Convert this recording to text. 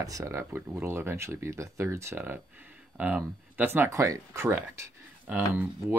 Setup, what will eventually be the third setup. That's not quite correct.